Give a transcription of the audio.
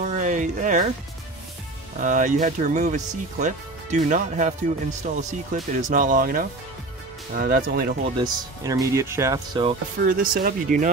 Right there, you had to remove a C-clip. Do not have to install a C-clip, it is not long enough. That's only to hold this intermediate shaft. So for this setup, you do not